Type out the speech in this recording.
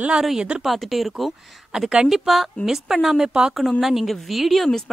எல்லாரும் எதிர்பார்த்துட்டே இருக்கும். அது கண்டிப்பா மிஸ் பண்ணாம பார்க்கணும்னா நீங்க வீடியோ மிஸ்.